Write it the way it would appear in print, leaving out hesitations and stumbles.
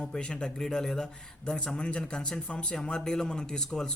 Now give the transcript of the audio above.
Patient అగ్రీడా లేదా, దానికి సంబంధించిన కన్సెంట్ ఫామ్స్ ఎంఆర్డీలో మనం తీసుకోవాల్సి.